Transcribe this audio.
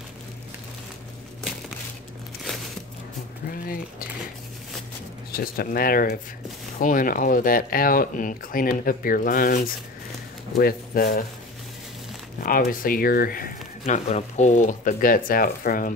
Alright, it's just a matter of pulling all of that out and cleaning up your lines with the, obviously you're not going to pull the guts out from